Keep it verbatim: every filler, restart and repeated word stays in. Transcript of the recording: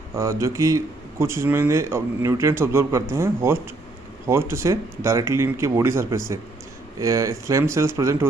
जो कि कुछ इसमें न्यूट्रिएंट्स ऑब्जर्व करते हैं होस्ट होस्ट से डायरेक्टली इनके बॉडी सरफेस से। Flame cells present.